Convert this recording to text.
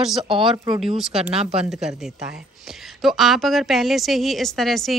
और प्रोड्यूस करना बंद कर देता है। तो आप अगर पहले से ही इस तरह से